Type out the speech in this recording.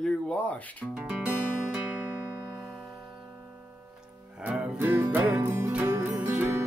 You washed? Have you been to